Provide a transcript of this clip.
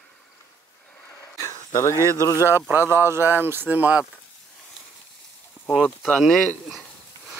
Дорогие друзья, продолжаем снимать. Вот они.